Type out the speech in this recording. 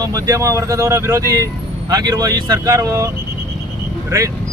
ಮಧ್ಯಮ ವರ್ಗದವರ ವಿರೋಧಿ ಆಗಿರುವ ಈ ಸರ್ಕಾರವು.